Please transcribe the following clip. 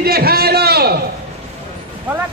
देखाएर।